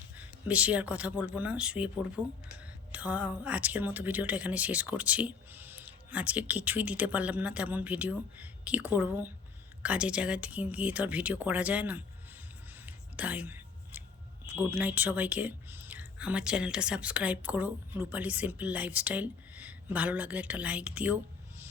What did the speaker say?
বেশি আর কথা বলবো না, শুয়ে পড়বো। তো আজকের মতো ভিডিওটা এখানে শেষ করছি। আজকে কিছুই দিতে পারলাম না তেমন ভিডিও, কি করব, কাজের জায়গা থেকে গিয়ে তো আর ভিডিও করা যায় না। তাই গুড নাইট সবাইকে। আমার চ্যানেলটা সাবস্ক্রাইব করো, রূপালী সিম্পল লাইফস্টাইল। ভালো লাগলে একটা লাইক দিও।